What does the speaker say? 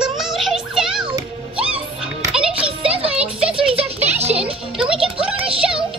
Lamode herself! Yes! And if she says my accessories are fashion, then we can put on a show.